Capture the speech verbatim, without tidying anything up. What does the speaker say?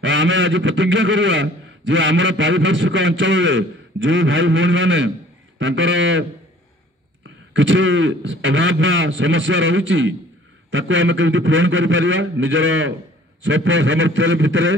ଆମେ ଆଜି ପ୍ରତିଜ୍ଞା କରିବା ଯେ ଆମର ପାରିପାର୍ଶ୍ୱିକ ଅଞ୍ଚଳରେ ଯେଉଁ ଭାଇ ଭଉଣୀମାନେ ତାଙ୍କର କିଛି ଅଭାବ ବା ସମସ୍ୟା ରହିଛି, ତାକୁ ଆମେ କେମିତି ପୂରଣ କରିପାରିବା ନିଜର ସ୍ୱଳ୍ପ ସାମର୍ଥ୍ୟ ଭିତରେ।